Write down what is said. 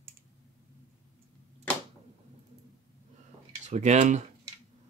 So again,